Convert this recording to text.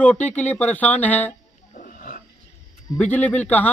रोटी के लिए परेशान है, बिजली बिल कहाँ।